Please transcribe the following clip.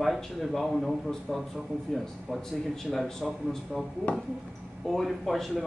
Vai te levar ou não para o hospital de sua confiança. Pode ser que ele te leve só para um hospital público, ou ele pode te levar.